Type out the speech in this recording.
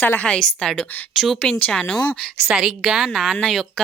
సలహా ఇస్తాడు. చూపించాను, సరిగ్గా నాన్న యొక్క.